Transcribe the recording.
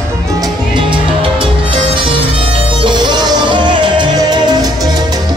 (no speech)